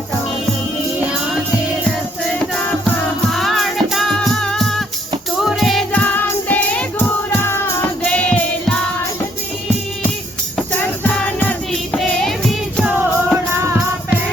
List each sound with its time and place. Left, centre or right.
3.3 s music: centre
5.9 s music: left
7.4 s music: left
8.0 s music: centre
10.7 s music: left
11.7 s music: centre
13.0 s music: right